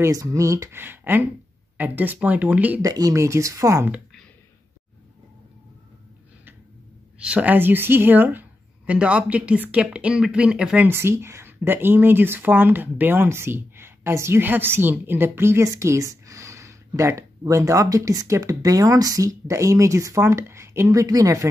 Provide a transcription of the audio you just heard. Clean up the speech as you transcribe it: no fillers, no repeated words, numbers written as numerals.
Rays meet, and at this point only the image is formed. So as you see here, when the object is kept in between F and C, the image is formed beyond C. As you have seen in the previous case, that when the object is kept beyond C, the image is formed in between F.